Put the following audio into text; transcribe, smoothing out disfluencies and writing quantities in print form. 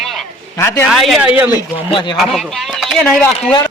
હા તે આઈએ, આઈએ અમે. ગામમાં છે, આ પકડો. એ નહીં રાખવું.